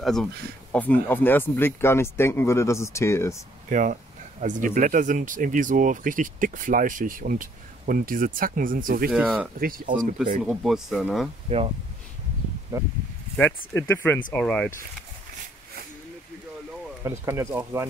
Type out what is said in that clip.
Also auf den ersten Blick gar nicht denken würde, dass es Tee ist. Ja, also die Blätter sind irgendwie so richtig dickfleischig und diese Zacken sind so richtig, richtig So ein bisschen ausgeprägt. Robuster, ne? Ja. Ne? That's a difference, alright. Es kann jetzt auch sein,